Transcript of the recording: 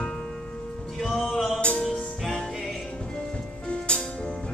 Your understanding.